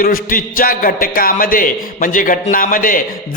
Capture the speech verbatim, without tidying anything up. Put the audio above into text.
अतिवृष्टीच्या घटकामध्ये म्हणजे घटनामध्ये.